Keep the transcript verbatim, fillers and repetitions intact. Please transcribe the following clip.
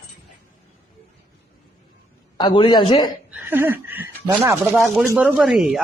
આ ગોળી ચાલશે? ના ના, આપણે તો આ ગોળી બરોબર છે.